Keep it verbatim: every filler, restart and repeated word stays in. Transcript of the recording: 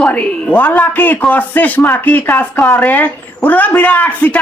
করে। ওয়ালা কি করছিস মা, কি কাজ করে? ওরা বিরাট।